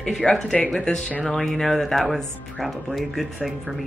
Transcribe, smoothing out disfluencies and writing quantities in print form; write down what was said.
If you're up to date with this channel, you know that that was probably a good thing for me.